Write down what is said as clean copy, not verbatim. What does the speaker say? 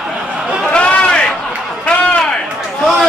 Time! Time! Time!